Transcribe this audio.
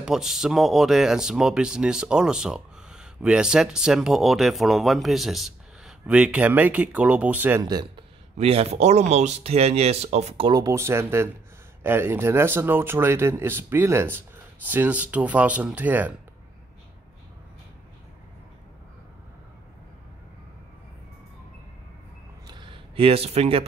Support small order and small business also. We accept sample order from one pieces. We can make it global sending. We have almost 10 years of global sending and international trading experience since 2010. Here's finger.